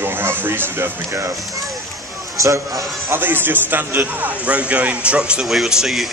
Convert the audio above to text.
Don't have freeze to death in the cab. So are these just standard road-going trucks that we would see